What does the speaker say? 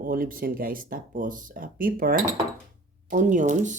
Olives yan, guys. Tapos, pepper, onions.